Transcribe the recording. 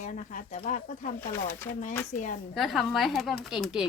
แล้วนะคะ แต่ว่าก็ทำตลอดใช่ไหมเซียน ก็ทำไว้ให้แบบเก่งๆ